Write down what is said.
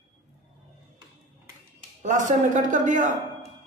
Last से हमने cut कर दिया।